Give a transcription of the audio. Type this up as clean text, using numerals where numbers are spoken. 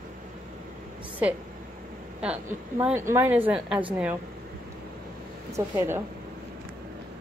Sit. Mine isn't as new. It's okay though.